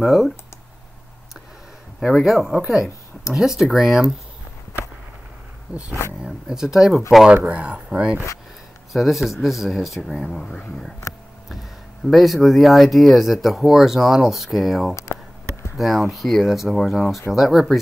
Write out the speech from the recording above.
Mode. There we go. Okay. A histogram. It's a type of bar graph, right? So this is a histogram over here. And basically the idea is that the horizontal scale down here, that's the horizontal scale, that represents